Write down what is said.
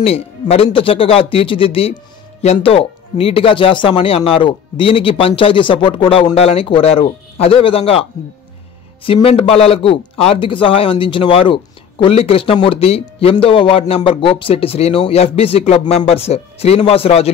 మరింత చక్కగా తీర్చిదిద్ది ఎంతో నీట్గా చేస్తామని అన్నారు. దీనికి పంచాయతీ సపోర్ట్ కూడా ఉండాలని కోరారు. అదేవిధంగా సిమెంట్ బలాలకు ఆర్థిక సహాయం అందించిన వారు కొల్లి కృష్ణమూర్తి, 8వ ward number Gopisetti Srinu, FBC club members Srinivasaraju.